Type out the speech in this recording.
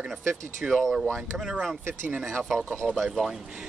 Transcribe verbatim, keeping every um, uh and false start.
A fifty-two dollar wine coming around fifteen and a half alcohol by volume.